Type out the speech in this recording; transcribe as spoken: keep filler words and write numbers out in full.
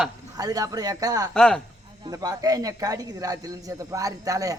அதுக்கப்புறம் ஏக்கா ஆ. இந்த பக்கம் என்ன கடிக்குது ராத்திரில இருந்து சேர்த்த பாரு தலைய.